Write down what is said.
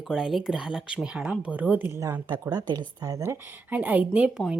ಕೂಡ ಇಲ್ಲಿ ಗೃಹಲಕ್ಷ್ಮಿ ಹಣ ಬರೋದಿಲ್ಲ ಅಂತ ಕೂಡ ತಿಳಿಸ್ತಾ ಇದ್ದಾರೆ. ಆ್ಯಂಡ್ ಐದನೇ ಪಾಯಿಂಟ್.